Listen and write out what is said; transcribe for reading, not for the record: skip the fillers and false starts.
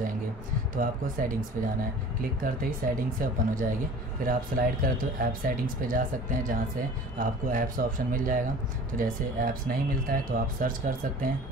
जाएंगे। तो आपको सेटिंग्स पे जाना है, क्लिक करते ही सेटिंग्स से ओपन हो जाएगी। फिर आप स्लाइड करते हुए ऐप सेटिंग्स पे जा सकते हैं, जहाँ से आपको ऐप्स ऑप्शन मिल जाएगा। तो जैसे ऐप्स नहीं मिलता है तो आप सर्च कर सकते हैं।